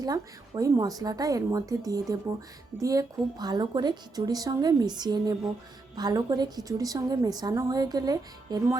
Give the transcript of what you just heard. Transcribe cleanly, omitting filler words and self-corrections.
ওই মশলাটা এর মধ্যে দিয়ে দেব। দিয়ে খুব ভালো করে খিচুড়ির সঙ্গে মিশিয়ে নেব। ভালো করে খিচুড়ির সঙ্গে মেশানো হয়ে গেলে এর মধ্যে।